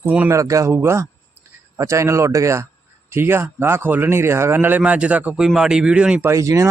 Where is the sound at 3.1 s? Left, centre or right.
Right.